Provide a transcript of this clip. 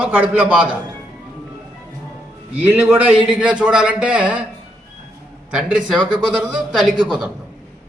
కడుపులో బాధ. వీళ్ళని కూడా వీడికిలా చూడాలంటే తండ్రి శివకి కుదరదు, తల్లికి కుదరదు.